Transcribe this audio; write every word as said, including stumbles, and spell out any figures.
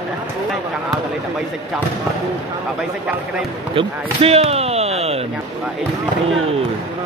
ចង់ឲ្យតែលេខតែបីសិចចំបាទបីសិចចាំក្តី គឹមសៀន បាទ A U C C អូ។